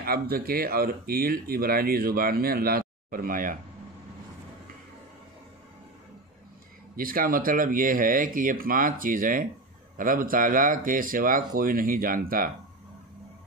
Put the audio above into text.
अब्द के और ईल इब्रानी ज़ुबान में अल्लाह फरमाया, जिसका मतलब ये है कि ये पांच चीज़ें रब ताला के सिवा कोई नहीं जानता।